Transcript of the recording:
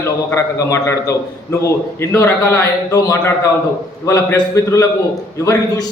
ఒక రకంగా మాట్లాడతావు, నువ్వు ఎన్నో రకాల ఎంతో మాట్లాడుతూ ఉంటావు. ఇవాళ ప్రెస్ మిత్రులకు ఎవరికి చూసి.